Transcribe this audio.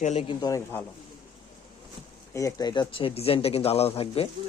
কিন্তু অনেক ভালো। এই একটা, এটা হচ্ছে ডিজাইনটা কিন্তু আলাদা থাকবে।